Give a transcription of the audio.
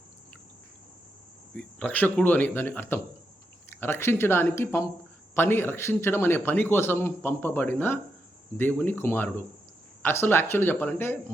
రక్షకుడు అని దాని అర్థం. రక్షించడానికి పని, రక్షించడం అనే పని కోసం పంపబడిన దేవుని కుమారుడు. అసలు యాక్చువల్లీ చెప్పాలంటే.